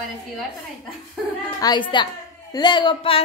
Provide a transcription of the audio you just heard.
Ahí está. Luego pasa.